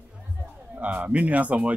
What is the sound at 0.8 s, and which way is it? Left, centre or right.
Speech, centre.